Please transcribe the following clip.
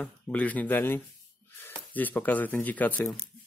Ближний, дальний. Здесь показывает индикацию.